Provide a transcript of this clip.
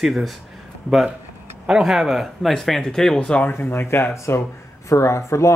See this, but I don't have a nice fancy table saw or anything like that, so for long.